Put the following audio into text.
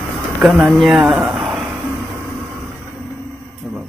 Kanannya. Coba.